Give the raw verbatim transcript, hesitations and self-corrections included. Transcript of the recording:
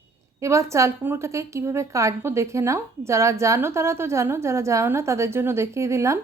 এবার চাল কুমড়োটাকে কীভাবে কাটবো দেখে নাও। যারা জানো তারা তো জানো, যারা জানো না তাদের জন্য দেখিয়ে দিলাম।